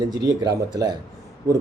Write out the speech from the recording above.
சிறிய கிராமத்தில் ஒரு